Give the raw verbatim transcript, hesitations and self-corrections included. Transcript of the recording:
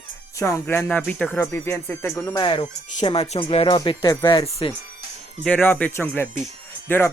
Ciągle na bitach robię więcej tego numeru. Siema, ciągle robię te wersy. Gdy robię ciągle beat. Gdy robię.